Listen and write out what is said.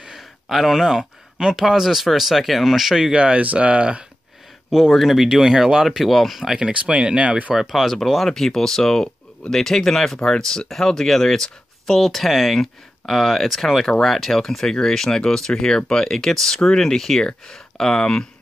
I don't know. I'm going to pause this for a second. I'm going to show you guys what we're going to be doing here. A lot of people, well, I can explain it now before I pause it, but a lot of people, so they take the knife apart, it's held together, it's full tang. It's kind of like a rat tail configuration that goes through here, but it gets screwed into here.